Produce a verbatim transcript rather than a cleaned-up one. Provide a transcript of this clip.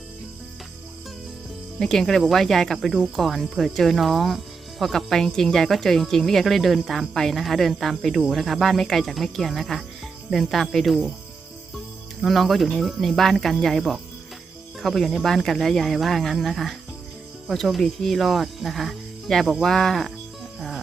แม่เกียงก็เลยบอกว่ายายกลับไปดูก่อนเผื่อเจอน้อง พอกลับไปจริงๆยายก็เจอจริงๆแม่เกียงก็เลยเดินตามไปนะคะ เดินตามไปดูนะคะ บ้านไม่ไกลจากแม่เกียงนะคะ เดินตามไปดู น้องๆก็อยู่ในในบ้านกันยายบอก เข้าไปอยู่ในบ้านกันแล้วยายว่างั้นนะคะ ก็โชคดีที่รอดนะคะ ยายบอกว่าเอ่อ